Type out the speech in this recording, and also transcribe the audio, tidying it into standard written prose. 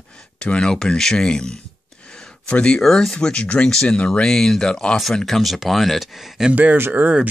to an open shame. For the earth which drinks in the rain that often comes upon it, and bears herbs.